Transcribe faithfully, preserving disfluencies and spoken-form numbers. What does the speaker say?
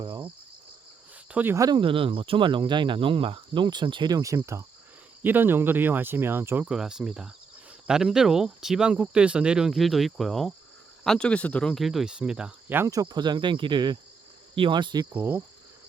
토지 활용도는 뭐 주말 농장이나 농막, 농촌 체류형 쉼터 이런 용도로 이용하시면 좋을 것 같습니다. 나름대로 지방 국도에서 내려온 길도 있고요. 안쪽에서 들어온 길도 있습니다. 양쪽 포장된 길을 이용할 수 있고.